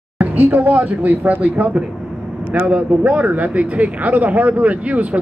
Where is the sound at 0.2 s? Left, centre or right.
Right.